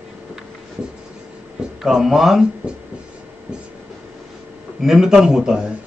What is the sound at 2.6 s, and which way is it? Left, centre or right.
Speech, centre.